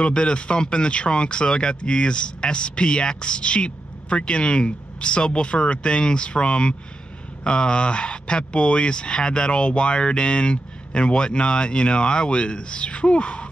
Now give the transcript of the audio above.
Little bit of thump in the trunk, so I got these SPX cheap freaking subwoofer things from Pep Boys, had that all wired in and whatnot. You know, I was, whew,